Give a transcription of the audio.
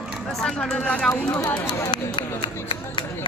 Va a saludar a uno.